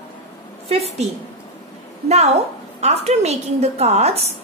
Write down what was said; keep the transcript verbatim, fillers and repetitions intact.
fifteen. Now, after making the cards,